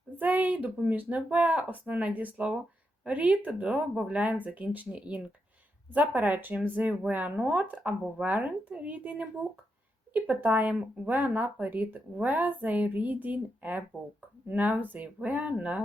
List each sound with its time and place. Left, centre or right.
0.2 s speech: right